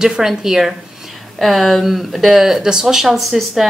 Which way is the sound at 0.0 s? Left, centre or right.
Centre.